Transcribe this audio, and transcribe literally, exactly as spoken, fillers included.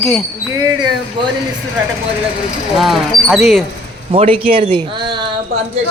గీడు గోళీలు ఇస్తున్నారట, గోళీల గురించి. ఆ, అది మోడీ కేర్ది. ఆ, బంద్.